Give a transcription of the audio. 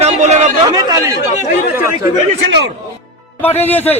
নাম বলেন আপনার? পাঠিয়ে দিয়েছে।